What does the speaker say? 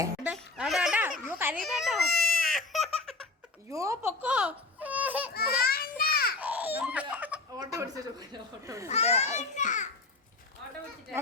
അയ്യോ, കരയുന്നേട്ടോ. അയ്യോ, പൊക്കോ. ഓട്ടോ ഓടിച്ചിട്ട്. ഓട്ടോ.